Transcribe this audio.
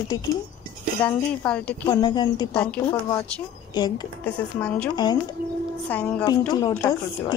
ఇదండి ఇవాళకి. పొన్నగంటి Thank you for watching. Egg. This is Manju and signing off pink lotus. Prakruthi.